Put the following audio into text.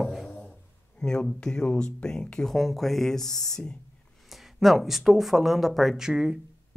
Meu Deus, bem, que ronco é esse? Não, estou falando a partir